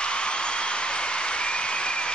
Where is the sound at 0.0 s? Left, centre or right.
Left.